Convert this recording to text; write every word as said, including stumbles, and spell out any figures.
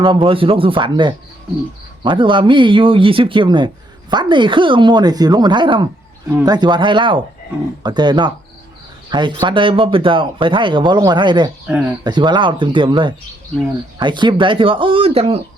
ว่าบ่สิลงสู่ฝันเด้ อืม หมายถึงว่ามีอยู่ยี่สิบคลิปนี่ฝันนี่คือองโมนี่สิลงมาไทยนำ อืม แต่สิว่าไทยลาว อืม เข้าใจเนาะให้ฝันได้บ่เป็นตาไปไทยก็บ่ลงมาไทยเด้ เออ แต่สิว่าลาวเต็มๆเลย แม่น ให้คลิปใดที่ว่าโอ้จัง